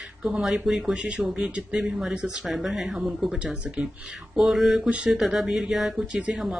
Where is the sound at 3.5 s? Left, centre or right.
Centre.